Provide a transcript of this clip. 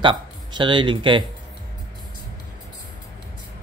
Cặp series liền kề.